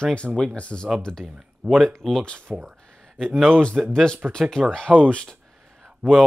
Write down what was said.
Strengths and weaknesses of the demon, what it looks for. It knows that this particular host will